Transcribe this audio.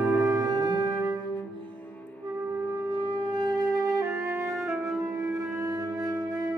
(no speech)